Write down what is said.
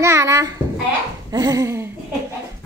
Nhà nè.